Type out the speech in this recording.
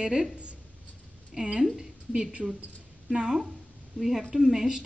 Carrots and beetroots. Now we have to mash.